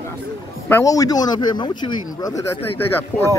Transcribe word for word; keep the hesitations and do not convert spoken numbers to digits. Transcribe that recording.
Man, what we doing up here, man? What you eating, brother? I think they got pork.